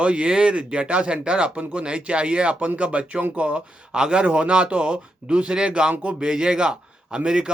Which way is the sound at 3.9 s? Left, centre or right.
Right.